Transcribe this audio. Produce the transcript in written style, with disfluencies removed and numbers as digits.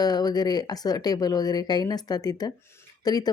वगैरे असं टेबल वगैरे काही नसतात इथं. तर इथं.